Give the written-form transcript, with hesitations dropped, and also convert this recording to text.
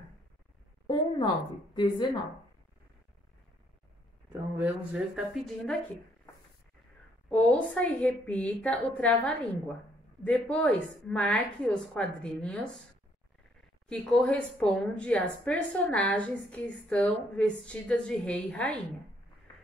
19, 19. Então, vamos ver o que está pedindo aqui. Ouça e repita o trava-língua. Depois, marque os quadrinhos que correspondem às personagens que estão vestidas de rei e rainha.